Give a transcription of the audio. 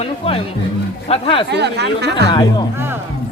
มันค่อยพระธาตุสูงดีๆ มันหลายเนาะ